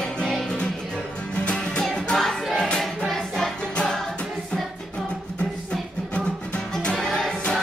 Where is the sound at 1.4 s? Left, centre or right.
Left.